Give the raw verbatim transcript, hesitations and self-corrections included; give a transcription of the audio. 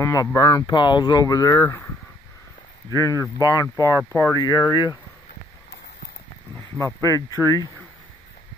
My burn piles over there. Junior's bonfire party area. My fig tree.